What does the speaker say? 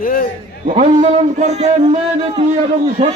আন্দোলন করবেন ন্যায় নীতি এবং।